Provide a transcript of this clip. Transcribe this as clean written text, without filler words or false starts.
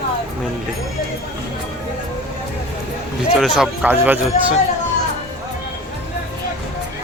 Mainly. ভিতরে সব কাজ বাজ হচ্ছে।